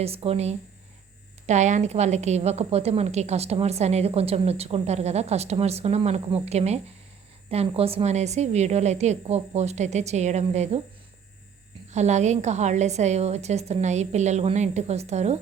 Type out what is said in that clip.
చేసుకొని టయానికి వాళ్ళకి ఇవ్వకపోతే మనకి కస్టమర్స్ అనేది కొంచెం నొచ్చుకుంటారు కదా. కస్టమర్స్ కూడా మనకు ముఖ్యమే. దానికోసం అనేసి వీడియోలు అయితే ఎక్కువ పోస్ట్ అయితే చేయడం లేదు. అలాగే ఇంకా హాలిడేస్ వచ్చేస్తున్నాయి, పిల్లలు కూడా ఇంటికి వస్తారు.